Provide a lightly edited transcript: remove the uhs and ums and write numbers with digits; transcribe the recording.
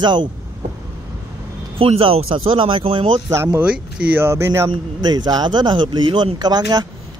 Dầu, phun dầu, sản xuất năm 2021, giá mới thì bên em để giá rất là hợp lý luôn các bác nhá.